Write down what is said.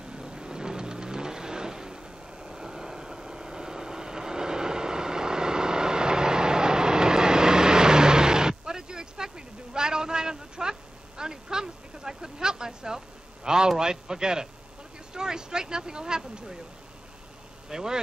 What did you expect me to do, ride all night on the truck? I only promised because I couldn't help myself. All right, forget it. Well, if your story's straight, nothing will happen to you. Say, where